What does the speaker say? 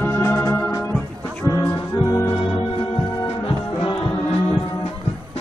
Rocket.